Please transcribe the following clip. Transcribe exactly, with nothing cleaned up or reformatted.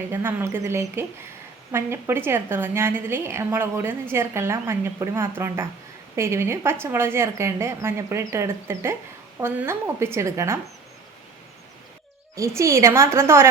നമ്മൾക്കിതിലേക്ക് മഞ്ഞൾപ്പൊടി ചേർത്ത് കൊടുക്കാം. ഞാനിതിൽ മുളക് പൊടിയൊന്നും ചേർക്കല്ല, മഞ്ഞൾപ്പൊടി മാത്രം ഉണ്ടാ. എരിവിന് പച്ചമുളക് ചേർക്കേണ്ട. മഞ്ഞൾപ്പൊടി ഇട്ടെടുത്തിട്ട് ഒന്ന് മൂപ്പിച്ചെടുക്കണം. ഈ ചീര മാത്രം തോരൻ.